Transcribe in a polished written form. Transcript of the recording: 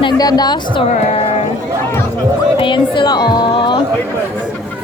Nagda-duster. Ayan sila, oh.